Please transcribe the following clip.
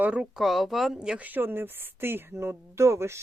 Рукава. Якщо не встигну.